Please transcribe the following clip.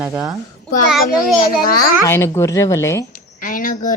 భాగమేదనగా ఆయన గొర్రెవలే. ఆయన.